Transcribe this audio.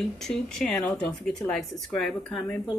YouTube channel. Don't forget to like, subscribe, or comment below.